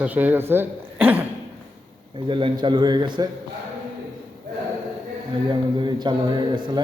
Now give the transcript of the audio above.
শেষ হয়ে গেছে। এই যে লাইন চালু হয়ে গেছে, এই যে আমাদের এই চালু হয়ে গেছে লাইন।